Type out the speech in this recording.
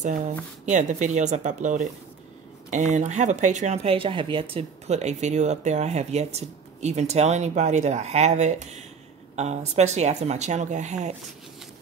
Yeah, the videos I've uploaded. And I have a Patreon page. I have yet to put a video up there. I have yet to even tell anybody that I have it, especially after my channel got hacked.